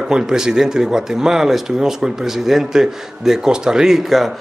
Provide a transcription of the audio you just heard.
Con el presidente de Guatemala, estuvimos con el presidente de Costa Rica.